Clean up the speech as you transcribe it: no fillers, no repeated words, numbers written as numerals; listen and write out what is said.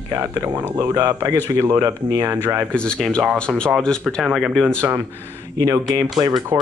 Got that I want to load up. I guess we could load up Neon Drive because this game's awesome. So I'll just pretend like I'm doing some, you know, gameplay recording.